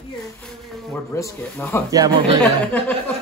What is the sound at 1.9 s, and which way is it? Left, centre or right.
Speech, centre.